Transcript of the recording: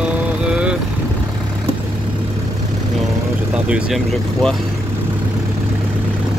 Alors, non, j'étais en deuxième, je crois.